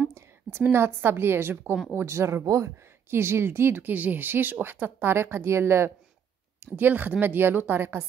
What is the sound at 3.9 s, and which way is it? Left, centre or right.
Speech, right.